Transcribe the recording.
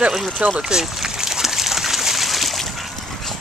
That was Matilda too.